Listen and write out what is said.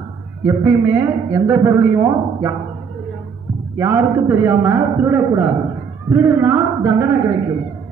எப்பயுமே எந்த பொருளையும் யாருக்கும் தெரியாம திருடக்கூடாது. திருடுனா தண்டனை கிடைக்கும்.